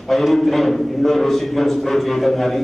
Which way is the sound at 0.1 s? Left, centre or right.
Centre.